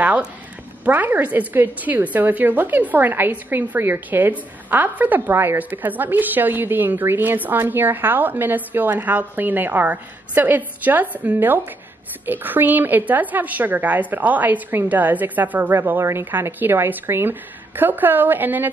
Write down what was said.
Out. Breyers is good too. So if you're looking for an ice cream for your kids, opt for the Breyers, because let me show you the ingredients on here, how minuscule and how clean they are. So it's just milk, cream. It does have sugar, guys, but all ice cream does, except for Ribble or any kind of keto ice cream, cocoa, and then it's